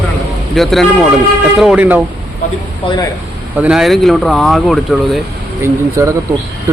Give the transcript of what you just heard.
22 model. എത്ര ഓടി ഉണ്ടാവും? 10,000. 10,000 കിലോമീറ്റർ ആകെ ഓടിയിട്ടുള്ളത്. എൻജിൻ സൈഡൊക്കെ.